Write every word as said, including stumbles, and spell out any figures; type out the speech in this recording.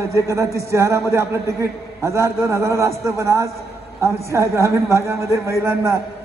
जे कदाचित शहरामध्ये आपलं तिकीट हजार दोन हजाराला असतं, पण आज आमच्या ग्रामीण भागामध्ये महिलांना.